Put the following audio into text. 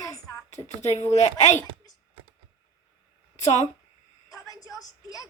Tutaj w ogóle. Ej! Co? To będzie o szpiegu.